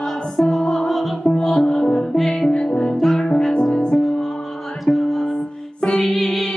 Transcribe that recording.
A song full of the faith that the dark past has taught us. Sing.